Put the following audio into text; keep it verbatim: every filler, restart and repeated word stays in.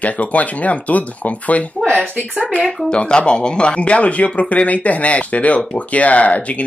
Quer que eu conte mesmo tudo? Como foi? Ué, a gente tem que saber como. Então tá bom, vamos lá. Um belo dia eu procurei na internet, entendeu? Porque a dignidade